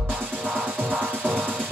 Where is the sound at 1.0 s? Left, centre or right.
Centre.